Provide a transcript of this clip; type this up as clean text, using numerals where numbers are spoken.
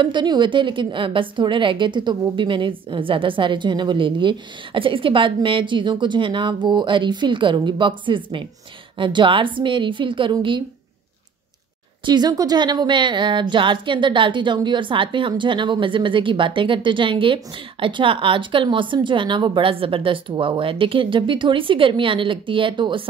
तो नहीं हुए थे लेकिन बस थोड़े रह गए थे, तो वो भी मैंने ज़्यादा सारे जो है ना वो ले लिए। अच्छा, इसके बाद मैं चीज़ों को जो है ना वो रिफ़िल करूँगी बॉक्सेस में, जार्स में रिफ़िल करूँगी। चीज़ों को जो है ना वो मैं जार्स के अंदर डालती जाऊंगी और साथ में हम जो है ना वो मज़े मज़े की बातें करते जाएंगे। अच्छा, आजकल मौसम जो है ना वो बड़ा ज़बरदस्त हुआ हुआ है। देखिए, जब भी थोड़ी सी गर्मी आने लगती है तो।